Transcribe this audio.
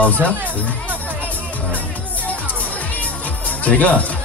나오세요? 네. 제가.